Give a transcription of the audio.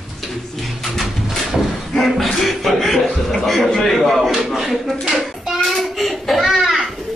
这个。 3、2。